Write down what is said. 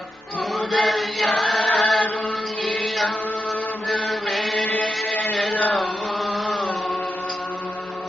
முதல் யாரும் இயம்பு வேதம்.